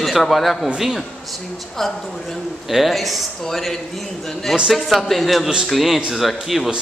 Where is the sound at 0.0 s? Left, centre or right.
Centre.